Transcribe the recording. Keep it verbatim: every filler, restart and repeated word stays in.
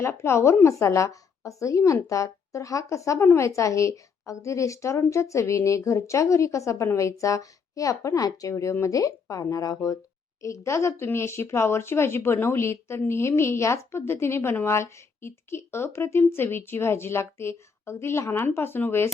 याला फ्लॉवर मसाला असंही म्हणतात. तर हा कसा बनवायचा आहे, अगदी रेस्टॉरंटच्या चवीने घरच्या घरी कसा बनवायचा हे आपण आजच्या व्हिडिओमध्ये पाहणार आहोत. एकदा जर तुम्ही अशी फ्लॉवरची भाजी बनवली तर नेहमी याच पद्धतीने बनवाल, इतकी अप्रतिम चवीची भाजी लागते. अगदी लहानांपासून वयस्कर.